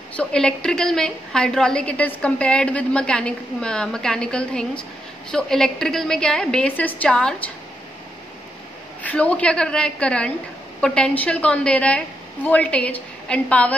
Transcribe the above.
So electrical में hydraulic it is compared with mechanical things. So electrical में क्या है, base is charge, flow क्या कर रहा है करंट, पोटेंशियल कौन दे रहा है voltage, and power.